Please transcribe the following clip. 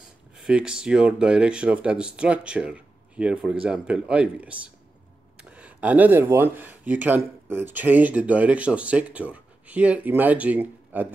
Fix your direction of that structure. Here, for example, IVS. Another one, you can change the direction of sector. Here, imagine at